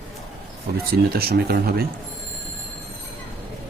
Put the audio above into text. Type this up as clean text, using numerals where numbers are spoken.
অবিচ্ছিন্নতার সমীকরণ হবে।